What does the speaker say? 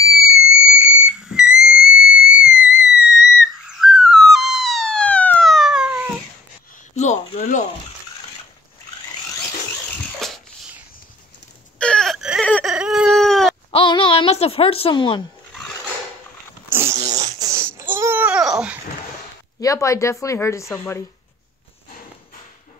La la la. Oh no, I must have hurt someone. Yep, I definitely hurted somebody.